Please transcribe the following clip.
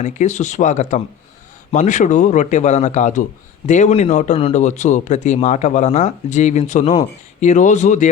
సుస్వాగతం. మనుషుడు రొట్టె వలన కాదు, దేవుని నోట నుండి వచ్చు ప్రతి మాట వలన జీవించును. ఈరోజు.